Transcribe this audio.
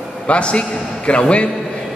Bàsic, creuem.